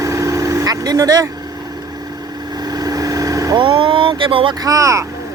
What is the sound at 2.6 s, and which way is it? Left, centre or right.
Vehicle, right.